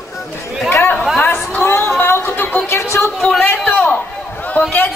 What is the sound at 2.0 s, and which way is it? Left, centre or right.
Music, left.